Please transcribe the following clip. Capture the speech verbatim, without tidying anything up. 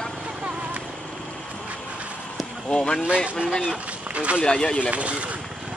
โอ้มันไม่ มันไม่ มันก็เหลือเยอะอยู่เลยเมื่อกี้